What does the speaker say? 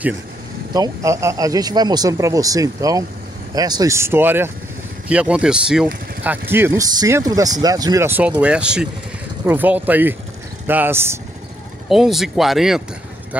Então, a gente vai mostrando para você, então, essa história que aconteceu aqui no centro da cidade de Mirassol do Oeste, por volta aí das 11h40, tá?